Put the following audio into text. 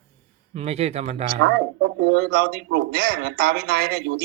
มันไม่ใช่ธรรมดา ใช่ก็คือเราในกลุ่มเนี้ยเหมือนตาวินัยเนี่ยอยู่